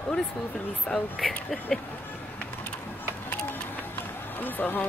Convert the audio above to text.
Oh, this food gonna be so good. I'm so hungry.